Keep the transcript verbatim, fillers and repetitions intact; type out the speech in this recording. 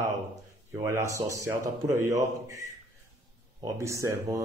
E o olhar social tá por aí, ó, observando.